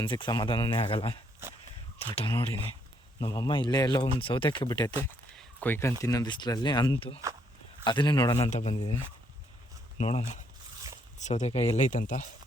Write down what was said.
ಮನ್ಸಿಗೆ ಸಮಾಧಾನನೇ ಆಗಲ್ಲ. ತೋಟ ನೋಡಿನಿ. ನಮ್ಮಮ್ಮ ಇಲ್ಲೇ ಎಲ್ಲೋ ಒಂದು ಸೌತೆಕಾಯಿ ಬಿಟ್ಟೈತೆ, ಕೊಯ್ಕೊಂಡು ತಿನ್ನೋ ಬಿಸಿಲಲ್ಲಿ ಅಂತೂ. ಅದನ್ನೇ ನೋಡೋಣ ಅಂತ ಬಂದಿದ್ದೀನಿ. ನೋಡೋಣ ಸೌತೆಕಾಯಿ ಎಲ್ಲೈತಂತ.